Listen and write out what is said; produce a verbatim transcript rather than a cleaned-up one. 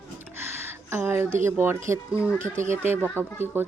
আর ওদিকে বর খেতে খেতে বকাবকি করছে।